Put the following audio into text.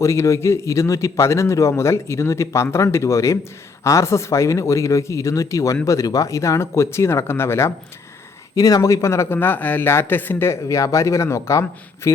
ഒരു കിലോയ്ക്ക് 211 രൂപ മുതൽ 212 രൂപ വരെയും RSS 5-ന് ഒരു കിലോയ്ക്ക് 209 രൂപ. ഇതാണ് കൊച്ചി നടക്കുന്ന വില. ഇനി നമുക്കിപ്പോൾ നടക്കുന്ന ലാറ്റക്സിന്റെ വ്യാപാരി വില നോക്കാം.